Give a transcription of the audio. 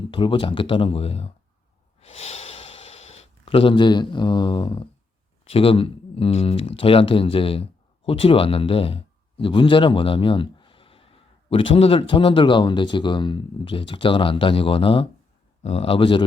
돌보지 않겠다는 거예요. 그래서 이제 지금 저희한테 이제 호출이 왔는데 이제 문제는 뭐냐면 우리 청년들 가운데 지금 이제 직장을 안 다니거나 아버지를